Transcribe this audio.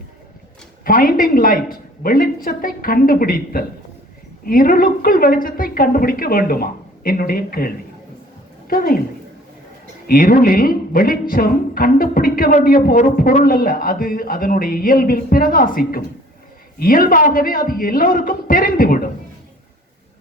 Finding light, வெளிச்சத்தை கண்டுபிடித்தல். இருளுக்குள் வெளிச்சத்தை கண்டுபிடிக்க வேண்டுமா? என்னுடைய கேள்வி. தேவையில்லை. இருளில் வெளிச்சம் கண்டுபிடிக்க வேண்டிய ஒரு பொருள் அல்ல. அது அதனுடைய இயல்பில் பிரகாசிக்கும். இயல்பாகவே அது எல்லோருக்கும் தெரிந்துவிடும்.